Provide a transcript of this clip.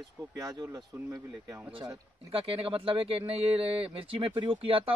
इसको प्याज और लहसुन में भी लेके आऊंगा। अच्छा, सर। इनका कहने का मतलब है कि इनने ये मिर्ची में प्रयोग किया था।